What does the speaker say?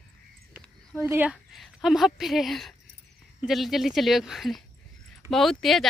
हो दिया हम हप फिरे हैं, जल्दी जल्दी चलिए, बहुत तेज।